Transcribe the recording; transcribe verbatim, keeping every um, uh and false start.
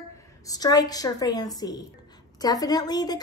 Strikes your fancy. Definitely the